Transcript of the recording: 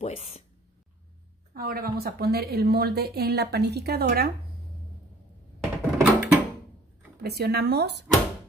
Ahora vamos a poner el molde en la panificadora. Presionamos.